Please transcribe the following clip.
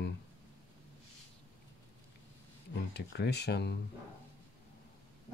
Integration.